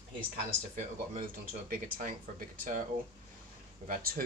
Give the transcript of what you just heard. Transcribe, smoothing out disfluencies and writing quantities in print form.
His canister filter got moved onto a bigger tank for a bigger turtle. We've had 2